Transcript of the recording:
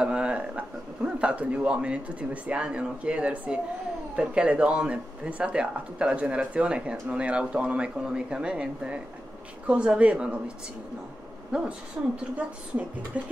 Ma come hanno fatto gli uomini in tutti questi anni a non chiedersi perché le donne, pensate a tutta la generazione che non era autonoma economicamente, che cosa avevano vicino? No, non si sono interrogati su niente, perché.